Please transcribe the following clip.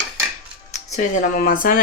So இதை நம்ம மசாலா.